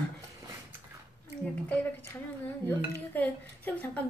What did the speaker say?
이렇게 자면은 이렇게 새우 잠깐.